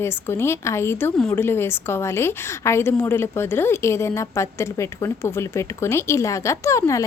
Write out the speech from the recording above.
వేసుకుని 5 ముడులు వేసుకోవాలి. 5 ముడుల బదులు ఏదైనా పత్తులు పెట్టుకుని పువ్వులు పెట్టుకుని ఇలాగా తోరణాలు.